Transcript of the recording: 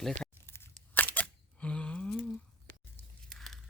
เลยครับ